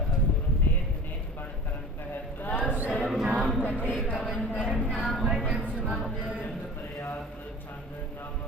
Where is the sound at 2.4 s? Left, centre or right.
Left.